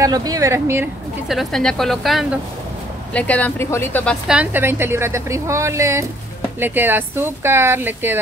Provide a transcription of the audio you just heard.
Los víveres, miren, aquí se lo están ya colocando. Le quedan frijolitos bastante, 20 libras de frijoles. Le queda azúcar, le queda.